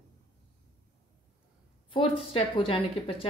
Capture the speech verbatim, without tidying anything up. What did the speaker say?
Fourth step हो जाने के पश्चात।